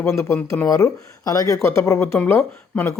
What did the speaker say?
బంధు పొందుతున్నవారు, అలాగే కొత్త ప్రభుత్వంలో మనకు.